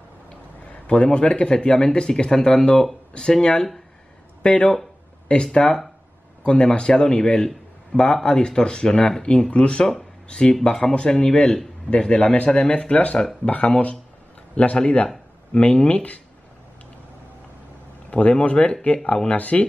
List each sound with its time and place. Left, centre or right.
0.7 s a man's voice: left
18.1 s speech: left